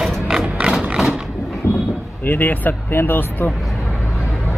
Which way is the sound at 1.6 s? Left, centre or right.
Left.